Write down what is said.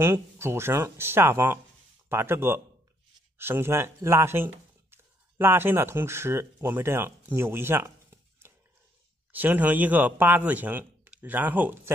从主绳下方把这个绳圈拉伸，拉伸的同时，我们这样扭一下，形成一个八字形，然后再。